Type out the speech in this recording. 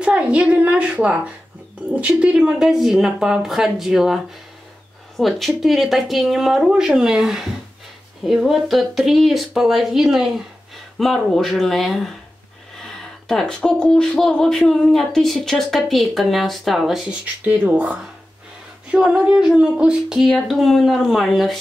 Еле нашла. 4 магазина пообходила. Вот 4 такие немороженые. И вот 3,5 мороженые. Так, сколько ушло? В общем, у меня 1000 с копейками осталось из 4. Все, нарежу на куски, я думаю, нормально.